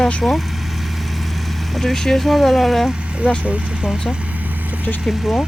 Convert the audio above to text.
Zaszło. Oczywiście jest nadal, ale zaszło już to słońce, co wcześniej było.